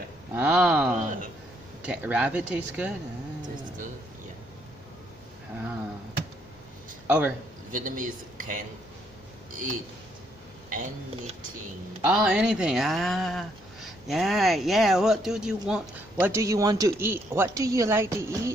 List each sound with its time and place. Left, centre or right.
0.3 s speech: centre
7.1 s a man's voice: centre
7.7 s speech: right
10.7 s speech: right
12.0 s speech: centre